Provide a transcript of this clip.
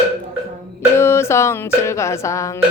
유성칠가상.